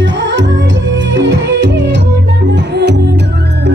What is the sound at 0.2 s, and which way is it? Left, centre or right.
Music, right.